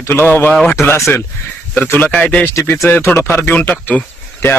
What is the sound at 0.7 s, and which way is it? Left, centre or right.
Speech, left.